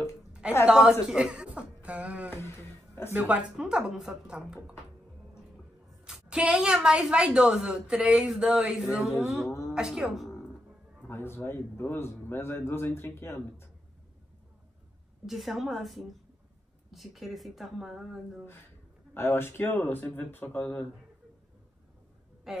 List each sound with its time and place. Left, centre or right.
0.3 s a sound: centre
0.7 s a woman's voice: centre
2.3 s a sound: left
3.2 s a woman's voice: centre
6.0 s a woman's voice: centre
11.1 s speech: left
15.2 s speech: centre
19.1 s speech: left
22.5 s speech: centre